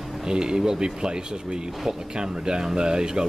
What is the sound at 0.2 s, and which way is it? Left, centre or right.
Speech, right.